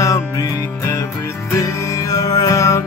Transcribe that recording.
Me, everything around.